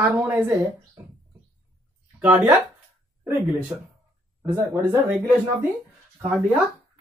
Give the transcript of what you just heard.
Are known as a cardiac regulation. What is the regulation of the cardiac